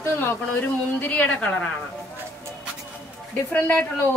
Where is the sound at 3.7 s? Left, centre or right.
Left.